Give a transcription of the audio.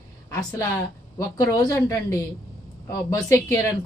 అసలు ఒక్కరోజు అంటండి బస్సు ఎక్కారనుకో.